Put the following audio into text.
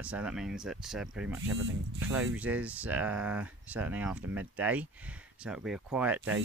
So that means that pretty much everything closes, certainly after midday. So it'll be a quiet day.